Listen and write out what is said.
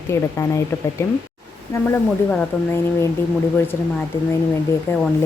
എടുക്കാനായിട്ട് പറ്റും. നമ്മൾ മുടി വളർത്തുന്നതിന് വേണ്ടി, മുടി കൊഴിച്ചിൽ മാറ്റുന്നതിന് വേണ്ടിയൊക്കെ ഓൺലൈൻ.